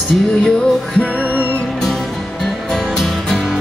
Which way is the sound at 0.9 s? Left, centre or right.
Left.